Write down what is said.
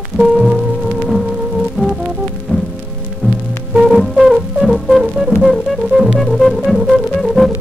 (no speech)